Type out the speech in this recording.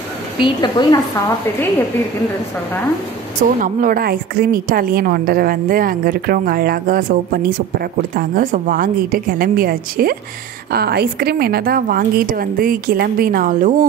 வீட்டில் போய் நான் சாப்பிட்டுட்டு எப்படி இருக்குன்றது சொல்கிறேன். ஸோ நம்மளோட ஐஸ்கிரீம் இத்தாலியன் ஒண்டரை வந்து அங்கே இருக்கிறவங்க அழகாக சர்வ் பண்ணி சூப்பராக கொடுத்தாங்க. ஸோ வாங்கிட்டு கிளம்பியாச்சு. ஐஸ்கிரீம் என்ன தான் வாங்கிட்டு வந்து கிளம்பினாலும்.